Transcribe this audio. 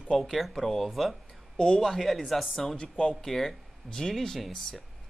Qualquer prova ou a realização de qualquer diligência.